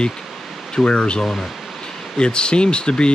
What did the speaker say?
To Arizona. It seems to be